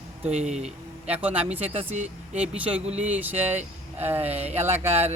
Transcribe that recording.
তো এখন আমি চাইতেছি এই বিষয়গুলি সে এলাকার।